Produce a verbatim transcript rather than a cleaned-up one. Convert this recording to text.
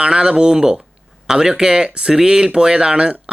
കാണാതെ പോകുമ്പോൾ അവരൊക്കെ സിറിയയിൽ പോയതാണ്.